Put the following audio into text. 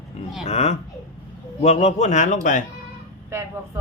เอาบวกลบคูณหารลงไป 8บวก